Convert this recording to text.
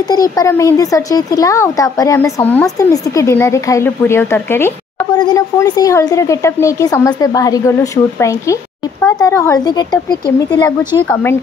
ଭିତରେ ଇପାର ମେହେନ୍ଦି ସରିଯାଇଥିଲା ଆଉ ତାପରେ ଆମେ ସମସ୍ତେ ମିଶିକି ଡିନରରେ ଖାଇଲୁ ପୁରୀ ଆଉ ତରକାରୀ। ତା ପରଦିନ ପୁଣି ସେଇ ହଳଦୀର ଗେଟଅପ୍ ନେଇକି ସମସ୍ତେ ବାହାରିଗଲୁ ସୁଟ୍ ପାଇଁକି। ଇପା ତାର ହଳଦୀ ଗେଟଅପ୍ରେ କେମିତି ଲାଗୁଛି କମେଣ୍ଟ।